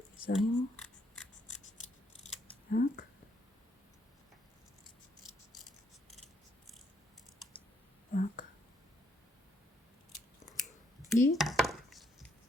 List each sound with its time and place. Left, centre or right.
0.3 s a sound: centre
2.6 s a sound: left
5.5 s scissors: centre
8.1 s whispering: left
10.4 s scissors: centre
11.1 s chopping: centre